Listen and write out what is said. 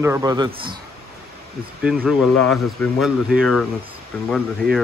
But it's been through a lot. It's been welded here and it's been welded here.